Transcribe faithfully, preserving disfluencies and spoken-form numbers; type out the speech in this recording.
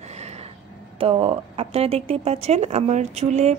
তো আপনারা দেখতেই পাচ্ছেন আমার চুলে।